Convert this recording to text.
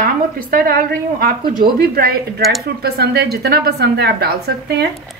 बादाम और पिस्ता डाल रही हूँ। आपको जो भी ड्राई फ्रूट पसंद है, जितना पसंद है आप डाल सकते हैं।